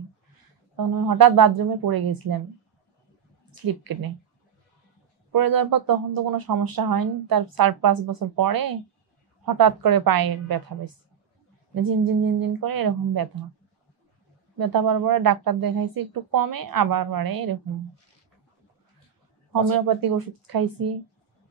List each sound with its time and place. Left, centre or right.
0.7 s speech: right
3.6 s speech: right
5.3 s speech: right
14.6 s speech: right
19.7 s speech: right